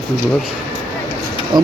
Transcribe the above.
Var.